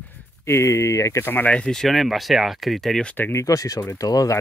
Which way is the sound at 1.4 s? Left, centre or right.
Centre.